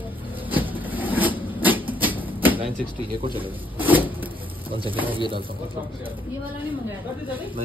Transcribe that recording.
960 एक और चलेगा। 1 सेकंड, ये डालता हूँ। ये वाला नहीं मंगाया।